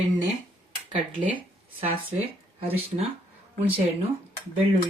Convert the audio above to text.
ಎಣ್ಣೆ, ಕಡಲೆ, ಸಾಸಿವೆ, ಅರಿಶಿನ, ಹುಣಸೆಹಣ್ಣು, ಬೆಳ್ಳುಳ್ಳಿ.